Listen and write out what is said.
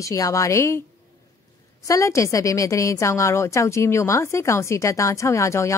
ရှိရပါတယ်။ ဆက်လက်တင်ဆက်ပေးမယ့်သတင်းအကြောင်းကတော့ ကျောက်ကြီးမြို့မှာ စစ်ကောင်စီတပ်သား600ကျော်ရော